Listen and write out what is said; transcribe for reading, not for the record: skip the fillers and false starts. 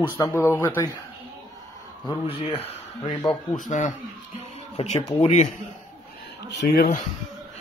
Вкусно было в этой Грузии. Рыба вкусная, хачапури, сыр.